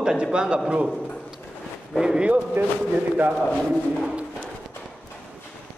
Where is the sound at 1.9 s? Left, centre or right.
Centre.